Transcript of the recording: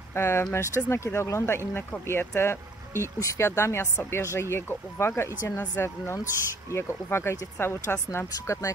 Mężczyzna, kiedy ogląda inne kobiety i uświadamia sobie, że jego uwaga idzie na zewnątrz, jego uwaga idzie cały czas na przykład na